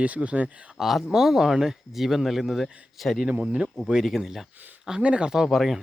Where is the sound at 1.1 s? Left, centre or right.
Centre.